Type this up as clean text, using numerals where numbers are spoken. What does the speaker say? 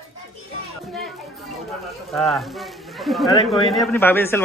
हाँ अरे कोई नहीं, अपनी भाभी से।